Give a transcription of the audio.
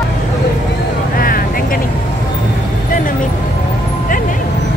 Ah, tengah ni. Dan.